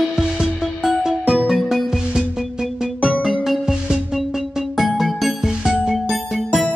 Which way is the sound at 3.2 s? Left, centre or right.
Centre.